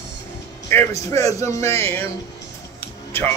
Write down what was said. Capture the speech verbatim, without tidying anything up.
Every specimen.